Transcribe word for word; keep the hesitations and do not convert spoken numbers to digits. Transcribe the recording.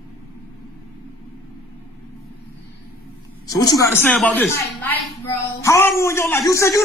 So what you got to say about this? My life, bro. How I ruin your life? You said you.